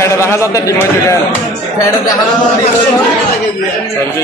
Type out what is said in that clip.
ফেডে দেহা যার দে ডিম অইতো কেন? ফেডে দেহা যার দে ডিম অইতো।